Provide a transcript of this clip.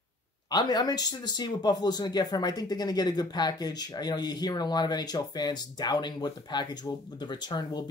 I'm interested to see what Buffalo's going to get from him. I think they're going to get a good package. You know, you're hearing a lot of NHL fans doubting what the package will, the return will be.